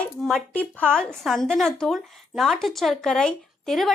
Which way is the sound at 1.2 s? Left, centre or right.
Centre.